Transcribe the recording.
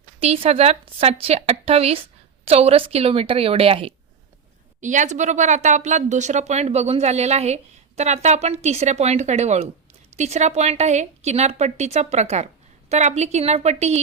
30,728 चौरस किलोमीटर एवढे आहे. याचबरोबर आता आपला दुसरा पॉईंट बघून झालेला आहे, तर आता आपण तिसऱ्या पॉईंटकडे वळू. तिसरा पॉईंट आहे किनारपट्टीचा प्रकार. तर आपली किनारपट्टी ही